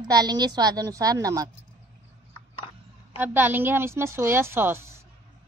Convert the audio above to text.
डालेंगे स्वाद अनुसार नमक। अब डालेंगे हम इसमें सोया सॉस।